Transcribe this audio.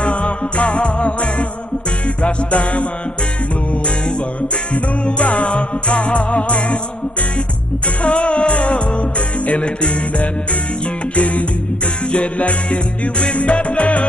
On. Rasta man, move on, move on. Oh, anything that you can do, dreadlocks can do it better.